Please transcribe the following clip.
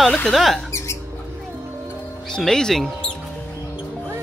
Look at that. It's amazing.